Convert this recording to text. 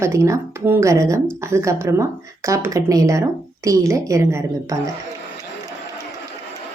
பார்த்திங்கன்னா பூங்கரகம். அதுக்கப்புறமா காப்பு கட்டின எல்லாரும் தீயில இறங்க ஆரம்பிப்பாங்க.